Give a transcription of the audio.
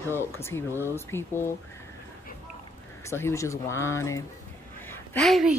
Help because he loves people. So he was just whining. Baby.